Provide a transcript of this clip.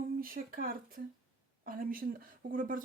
Mi się karty, ale mi się w ogóle bardzo.